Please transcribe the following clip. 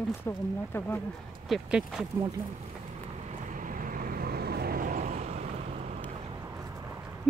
มโทรมแล้วแต่ว่าเก็บหมดแล้ว